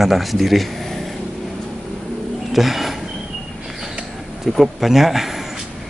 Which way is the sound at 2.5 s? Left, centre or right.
Centre.